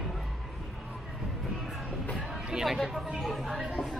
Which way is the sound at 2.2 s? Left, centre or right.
Centre.